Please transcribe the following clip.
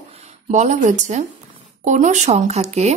বলা হয়েছে কোনো সংখ্যাকে